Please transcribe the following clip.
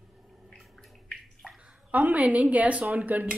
अब मैंने gas on कर दिया।